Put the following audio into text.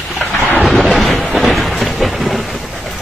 (no speech)